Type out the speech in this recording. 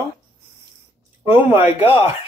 Oh my gosh.